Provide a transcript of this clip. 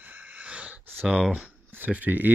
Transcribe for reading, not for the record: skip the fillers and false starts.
So 50